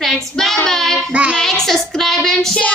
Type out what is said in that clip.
Friends, bye bye. Bye. Like, subscribe and share.